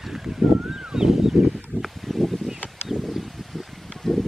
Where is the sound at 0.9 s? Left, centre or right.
Centre.